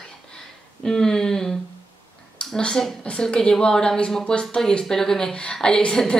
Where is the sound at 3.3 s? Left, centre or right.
Left.